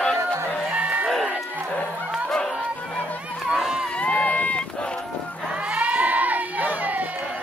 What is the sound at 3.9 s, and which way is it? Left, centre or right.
Run, left.